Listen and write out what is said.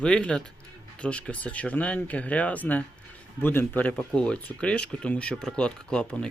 Вигляд, трошки все чорненьке, грязне. Будемо перепаковувати цю кришку, тому що прокладка клапану.